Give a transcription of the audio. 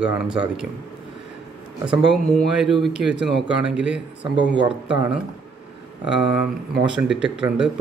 കാണാൻ സാധിക്കും. സംഭവം 3000 രൂപയ്ക്ക് വെച്ച് നോക്കുകയാണെങ്കിൽ സംഭവം വർത്താണ്. മോഷൻ ഡിറ്റക്ടർ ഉണ്ട്.